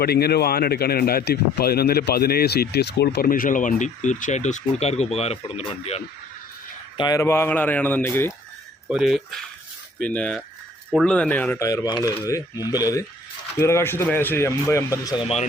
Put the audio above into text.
ഇവിടെ ഇങ്ങനെ ഒരു വാഹനം എടുക്കുകയാണെങ്കിൽ 2011 17 സീറ്റ് സ്കൂൾ പെർമിഷനുള്ള വണ്ടി തീർച്ചയായിട്ടും സ്കൂൾക്കാർക്ക് ഉപകാരപ്പെടുന്നൊരു വണ്ടിയാണ്. ടയർ ഭാഗങ്ങൾ അറിയണമെന്നുണ്ടെങ്കിൽ ഒരു പിന്നെ ഫുള്ള് തന്നെയാണ് ടയർ ഭാഗങ്ങൾ വരുന്നത്. മുമ്പിലേത് തീർകാശത്ത് ഏകദേശം 80-80%